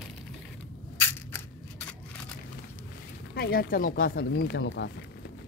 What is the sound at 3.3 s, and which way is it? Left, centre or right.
Speech, left.